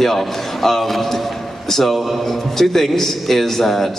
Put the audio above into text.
Y'all. So two things is that.